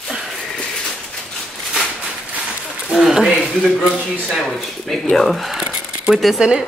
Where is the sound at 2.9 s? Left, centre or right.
Centre.